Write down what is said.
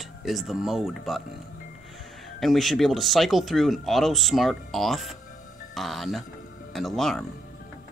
Is the mode button. And we should be able to cycle through an AutoSmart off, on, and alarm.